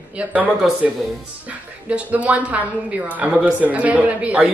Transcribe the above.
Yep. I'm going to go siblings. The one time I'm going to be wrong. I'm going to go siblings. I mean, I'm going to be. Are you